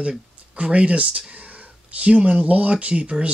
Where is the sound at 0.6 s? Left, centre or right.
Right.